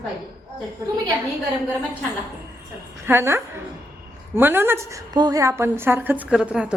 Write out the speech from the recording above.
पाहिजे चटपटीत आणि गरम गरमच छान लागतो. हा ना, म्हणूनच पोहे आपण सारखंच करत राहतो.